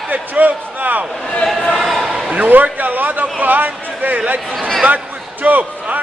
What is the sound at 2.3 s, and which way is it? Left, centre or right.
A man's voice, right.